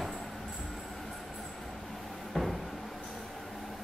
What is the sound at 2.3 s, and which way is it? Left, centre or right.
Cupboard open or close, centre.